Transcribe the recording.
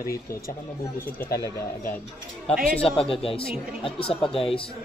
Rito. Tsaka mabubusog ka talaga agad. Tapos isa pa Ayan, oh, guys. At isa pa guys,